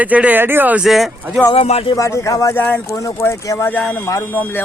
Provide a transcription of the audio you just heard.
ચેડે હેડ્યું આવશે. હજુ હવે માટી બાટી ખાવા જાય ને કોઈનું કોઈ કહેવા જાય ને મારું નામ.